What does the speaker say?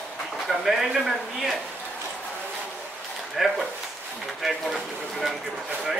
I kamehlele me mie mehkot me kitail koaros sohte kilang ki mesatail,